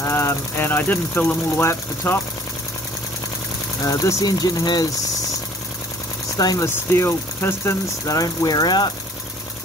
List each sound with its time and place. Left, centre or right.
0.0 s speech: left
3.8 s speech: left
6.3 s speech: left